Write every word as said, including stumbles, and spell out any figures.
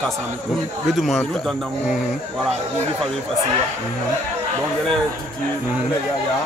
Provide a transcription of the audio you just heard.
Be duma. Nous dandan. Voilà, bi fa be fa si wa. Donc yɛlɛ Didier, yɛlɛ Yaya.